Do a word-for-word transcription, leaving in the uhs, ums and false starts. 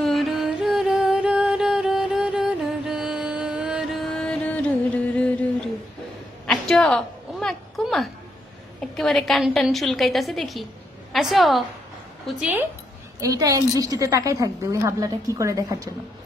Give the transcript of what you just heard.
আচ্ছা উমা কুমা একেবারে কান টান চুলকাইতাছে দেখি। আসো কুচি, এইটা এক দৃষ্টিতে তাকাই থাকবে ওই হাবলাটা কি করে দেখার জন্য।